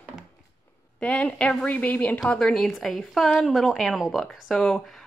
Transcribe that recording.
Then every baby and toddler needs a fun little animal book. So